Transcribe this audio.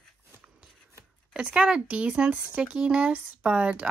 It's got a decent stickiness, but